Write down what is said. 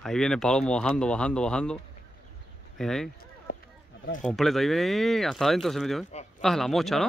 Ahí viene Palomo bajando, bajando, bajando. Mira ahí. Completo, ahí viene, hasta adentro se metió, ¿eh? Ah, la mocha, ¿no?